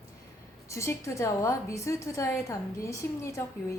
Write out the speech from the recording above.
주식 투자와 미술 투자에 담긴 심리적 요인.